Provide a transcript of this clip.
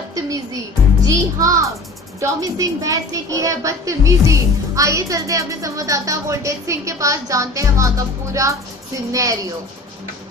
बदतमीजी। जी हाँ, डॉमी सिंह भैंस ने की है बदतमीजी। आइए चलते हैं अपने संवाददाता वोल्टेज सिंह के पास, जानते हैं वहां का पूरा सिनेरियो।